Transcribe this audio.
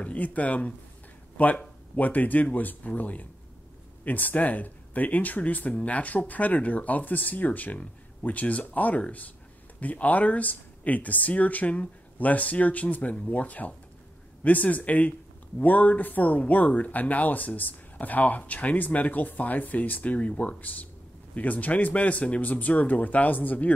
To eat them. But what they did was brilliant. Instead, they introduced the natural predator of the sea urchin, which is otters. The otters ate the sea urchin. Less sea urchins meant more kelp. This is a word-for-word analysis of how Chinese medical five-phase theory works. Because in Chinese medicine, it was observed over thousands of years.